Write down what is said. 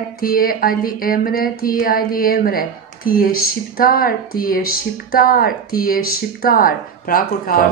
Ti je Ali Emre, ti je Ali Emre. Ti je shqiptar, ti je shqiptar, ti je shqiptar. Pra kur ka.